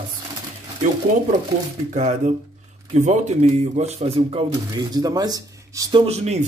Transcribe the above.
Eu compro a couve picada, que volta e meia eu gosto de fazer um caldo verde, ainda mais estamos no inverno.